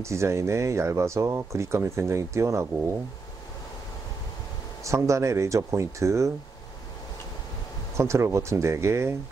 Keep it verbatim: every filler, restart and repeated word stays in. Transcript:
디자인에 얇아서 그립감이 굉장히 뛰어나고 상단에 레이저 포인트, 컨트롤 버튼 네 개.